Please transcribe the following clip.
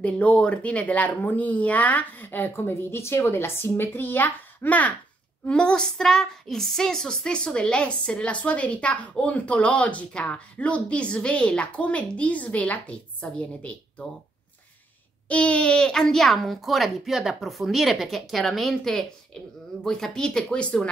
Dell'ordine, dell'armonia, come vi dicevo, della simmetria, ma mostra il senso stesso dell'essere, la sua verità ontologica, lo disvela, come disvelatezza viene detto. E andiamo ancora di più ad approfondire, perché chiaramente voi capite, questo è un